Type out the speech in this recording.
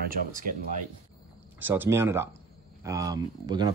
Job, it's getting late. So it's mounted up. We're going to